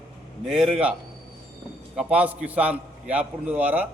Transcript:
నేరుగా కపాస్ కిసాన్ యాప్ ద్వారా.